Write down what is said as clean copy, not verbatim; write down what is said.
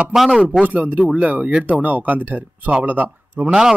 தப்பான ஒரு போஸ்ட்ல வந்துட்டு உள்ள எடுத்தவொன்னே உட்காந்துட்டாரு. ஸோ அவ்வளோதான். ரொம்ப நாள்.